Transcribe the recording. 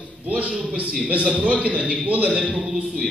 Боже упасі, ми за Прокіна ніколи не проголосуємо.